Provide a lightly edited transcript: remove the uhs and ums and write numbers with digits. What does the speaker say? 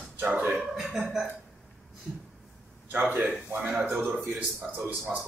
Čaute. Čaute, moje meno je Teodor First a chcel by som vás